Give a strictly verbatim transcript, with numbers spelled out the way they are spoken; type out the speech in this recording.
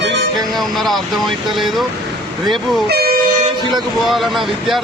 ముఖ్యంగా ఉన్నారో అర్థమైతలేదు. రేపు విదేశీలకు పోవాలన్న విద్యార్థి.